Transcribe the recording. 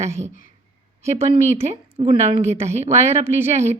आहे. हे पण मी इथे गुंडाळून घेत आहे. वायर आपली जी आहे.